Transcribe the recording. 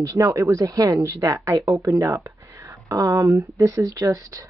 No, it was a hinge that I opened up. This is just